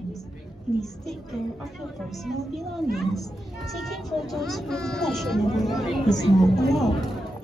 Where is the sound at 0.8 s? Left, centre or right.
Centre.